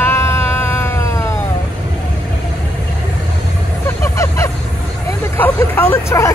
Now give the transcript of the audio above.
In the Coca-Cola truck.